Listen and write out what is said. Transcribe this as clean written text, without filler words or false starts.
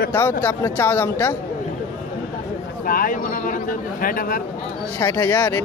তাও আপনার চাওয়া দামটা? তাই মনে করেন যে 60,000। 60,000।